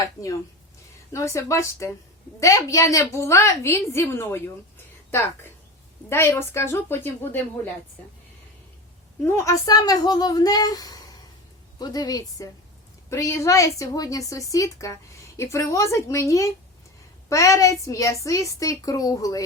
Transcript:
Ну, ось, бачите, де б я не була, він зі мною. Так, дай розкажу, потім будемо гулятися. Ну, а саме головне, подивіться, приїжджає сьогодні сусідка і привозить мені перець м'ясистий круглий.